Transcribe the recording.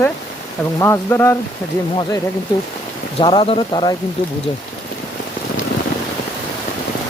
এবং মাছ ধরার যে মজা, এটা কিন্তু যারা ধরে তারাই কিন্তু বুঝে।